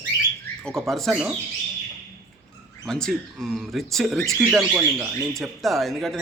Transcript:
ఒక పర్సన్ మంచి rich kid అనుకోండి. ఇంకా నేను చెప్తా, ఎందుకంటే.